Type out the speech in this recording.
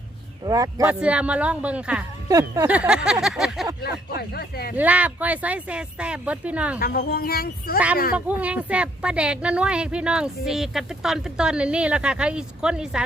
รักกัน บ่เสือมาลองเบิ่งค่ะ ลาบก้อยซอยแซ่บแซ่บเบิดพี่น้อง ตำบักหุ่งแห้งสุด ตำบักหุ่งแห้งแซ่บปลาแดกน้อยๆให้พี่น้องสีกันเป็นตอนเป็นตอนนี่แหละค่ะเขาคนอีสาน